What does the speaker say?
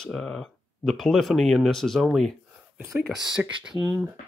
The polyphony in this is only, I think, a 16.